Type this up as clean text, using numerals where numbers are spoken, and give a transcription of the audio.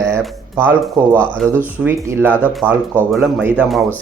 பால்கோவா, அதாவது ஸ்வீட் இல்லாத பால்கோவாவில் மைதா மாவு.